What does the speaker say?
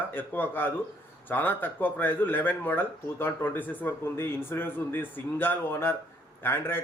ఎక్కువ కాదు, చాలా తక్కువ ప్రైస్. 11 మోడల్, 2026 వరకు ఉంది, ఇన్సూరెన్స్ ఉంది, సింగల్ ఓనర్, ఆండ్రాయిడ్.